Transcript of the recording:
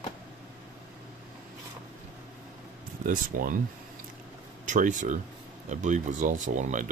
This one, Tracer, I believe was also one of my